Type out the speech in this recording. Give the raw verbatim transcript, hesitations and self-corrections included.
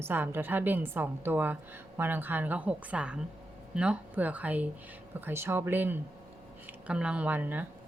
สามแต่ถ้าเด่น สอง ตัววันอังคารก็ หก สาม เนาะเผื่อใครเผื่อใครชอบเล่น กำลังวันนะ